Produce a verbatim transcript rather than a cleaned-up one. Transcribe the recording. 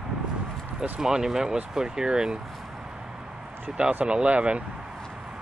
This monument was put here in two thousand eleven.